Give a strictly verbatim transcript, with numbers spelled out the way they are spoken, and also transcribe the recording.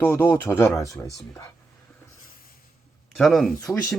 속도도 조절할 수가 있습니다. 저는 수십